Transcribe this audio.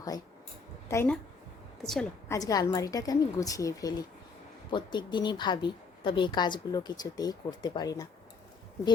হয়, তাই না? তো চলো আজকে আলমারিটাকে আমি গুছিয়ে ফেলি। প্রত্যেক দিনই ভাবি, তবে এই কাজগুলো কিছুতেই করতে পারি না।